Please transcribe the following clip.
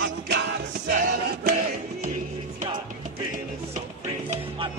Gotta celebrate. Music's got me feeling so free. I